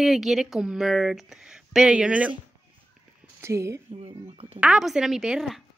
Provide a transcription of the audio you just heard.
Que quiere comer. Pero yo no le. Sí. Ah, pues era mi perra.